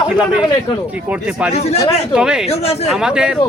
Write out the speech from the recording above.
কিভাবে কি করতে পারি। তবে আমাদের।